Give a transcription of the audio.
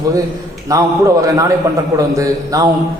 போது நான் கூட வரேன், நானே பண்ணுறேன் கூட வந்து நான்.